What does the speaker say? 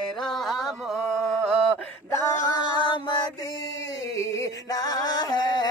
रामो दा मदीना है।